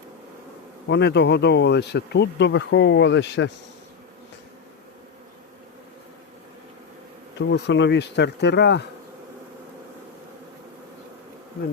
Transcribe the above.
Вони догодовувалися тут, довиховувалися, тому що нові стартера.